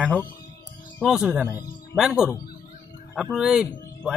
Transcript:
হোক, কোনো অসুবিধা নেই, ব্যান করুক। আপনার এই।